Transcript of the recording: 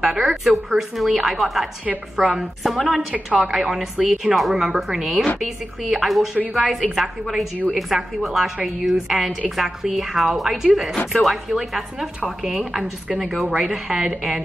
Better. So personally, I got that tip from someone on TikTok. I honestly cannot remember her name. Basically, I will show you guys exactly what I do, exactly what lash I use, and exactly how I do this. So I feel like that's enough talking. I'm just gonna go right ahead and